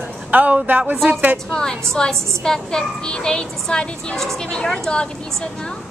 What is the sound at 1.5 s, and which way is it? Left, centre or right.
A child's voice, centre.